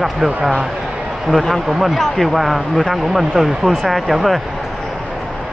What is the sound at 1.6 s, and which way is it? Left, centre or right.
Speech, centre.